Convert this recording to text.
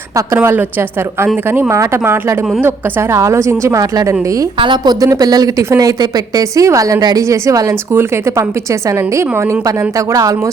పక్కన వాళ్ళు వచ్చేస్తారు. అందుకని మాట మాట్లాడే ముందు ఒక్కసారి ఆలోచించి మాట్లాడండి. అలా పొద్దున్న పిల్లలకి టిఫిన్ అయితే పెట్టేసి వాళ్ళని రెడీ చేసి వాళ్ళని స్కూల్కి అయితే పంపించేశానండి. మార్నింగ్ పని అంతా కూడా ఆల్మోస్ట్.